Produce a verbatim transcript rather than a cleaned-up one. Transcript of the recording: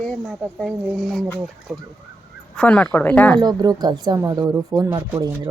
ಮಾತಾಡ್ತಾ number. Phone ಮಾಡ್ಕೊಡ್ಬೇಕಾ? ಅಲ್ಲೊಬ್ಬರು ಕೆಲಸ ಮಾಡೋರು ಫೋನ್ ಮಾಡಿಕೊಡಿ ಅಂದರು.